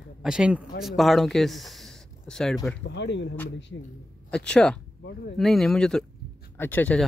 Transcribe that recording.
अच्छा, इन पहाड़ों के साइड पर। पहाड़ी में हम मलेशिया की। अच्छा, नहीं, मुझे तो अच्छा।